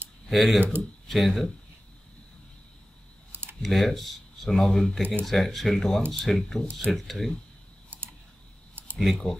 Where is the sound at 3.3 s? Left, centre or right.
Right.